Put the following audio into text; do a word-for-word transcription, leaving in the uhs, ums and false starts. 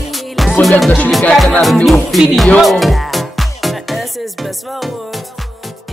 Super leuk dat jullie kijken naar een nieuwe video. Mijn ass is best wel rond.